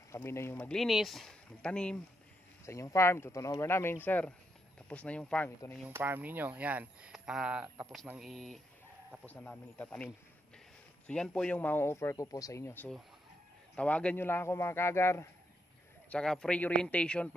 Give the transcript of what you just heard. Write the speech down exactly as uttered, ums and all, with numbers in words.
Kami na yung maglinis, magtanim sa inyong farm. Ito turn over namin, sir. Tapos na yung farm. Ito na yung farm ninyo. Yan. Ah, tapos nang i tapos na namin itatanim. So yan po yung ma-offer ko po sa inyo. So tawagan nyo lang ako mga kagar. Tsaka free orientation.